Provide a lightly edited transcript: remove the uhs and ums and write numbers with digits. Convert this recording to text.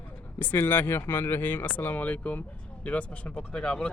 বিসমিল্লাহির রহমানির রহিম। আসসালামু আলাইকুম। লিবাস ফ্যাশনের পক্ষ থেকে আবারও।